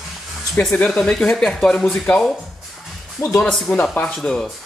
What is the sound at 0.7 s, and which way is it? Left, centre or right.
Speech, centre.